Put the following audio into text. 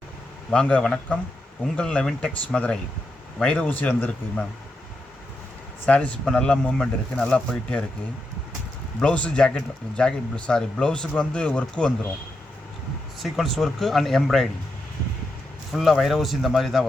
வாங்க, வணக்கம். உங்கள் நவீன் டெக்ஸ் மதுரை. வைர ஊசி வந்திருக்கு மேம். சாரீஸ் இப்போ நல்லா மூவ்மெண்ட் இருக்குது, நல்லா போயிட்டே இருக்குது. Blouse, jacket, sorry, ப்ளவுஸுக்கு வந்து ஒர்க்கு வந்துடும். Sequence work and embroidering ஃபுல்லாக வைர ஊசி இந்த மாதிரி தான்.